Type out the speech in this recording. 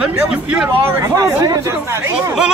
There was people already. Hold on,